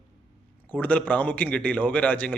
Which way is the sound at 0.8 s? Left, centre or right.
Left.